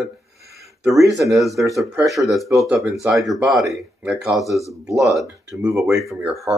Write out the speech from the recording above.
The reason is there's a pressure that's built up inside your body that causes blood to move away from your heart.